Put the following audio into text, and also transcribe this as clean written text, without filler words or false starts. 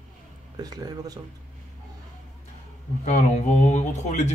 كاش اللعيبة كتهبط. Donc voilà, on retrouve les.